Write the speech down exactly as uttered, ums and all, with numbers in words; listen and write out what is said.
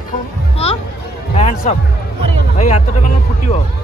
ହଁ। Hands up ଭାଇ, ହାତଟା କଣ ଫୁଟିବ।